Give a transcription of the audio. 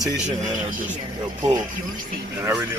And then it'll pull, and everything.